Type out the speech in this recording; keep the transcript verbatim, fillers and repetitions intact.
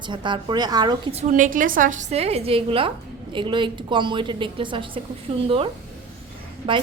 আচ্ছা, তারপরে আরও কিছু নেকলেস আসছে, এই যে এগুলো এগুলো একটু কম ওয়েটের নেকলেস আসছে, খুব সুন্দর।